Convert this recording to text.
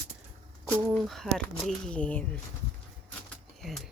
Kong hardin. Yan.